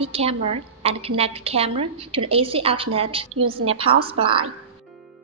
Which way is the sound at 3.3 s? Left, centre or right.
Right.